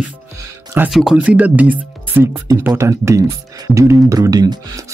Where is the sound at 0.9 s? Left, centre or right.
Centre.